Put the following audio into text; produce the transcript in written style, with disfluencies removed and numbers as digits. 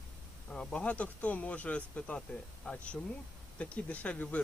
Багато хто може спитати, а чому такі дешеві вироби?